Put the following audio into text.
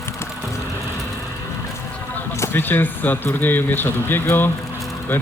Zwycięzca turnieju Miecza Długiego.